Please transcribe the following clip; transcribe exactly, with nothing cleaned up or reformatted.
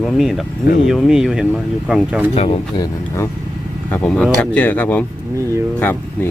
ว่ามีดอกมีอยู่มีอยู่เห็นมาอยู่กล่องจอม ครับผมเออนั่นเอา ครับผมเอา capture ครับผม มีอยู่ ครับนี่